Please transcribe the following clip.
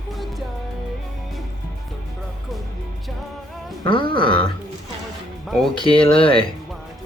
โอเคเลย